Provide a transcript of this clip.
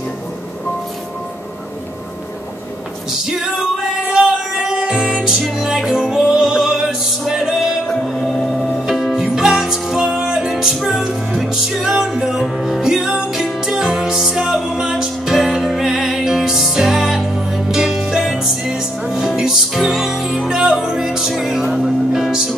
You wear your religion like a war sweater. You ask for the truth, but you know you can do so much better. And you sat on your fences, you screamed no retreat. So